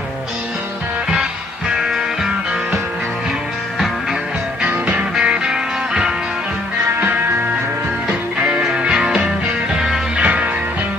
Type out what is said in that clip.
(no speech)